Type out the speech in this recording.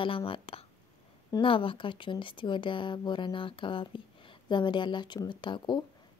ሰላም አጣ። እና እባካችሁን እስቲ ወደ ቦረና አካባቢ ዘመድ ያላችሁ የምታውቁ።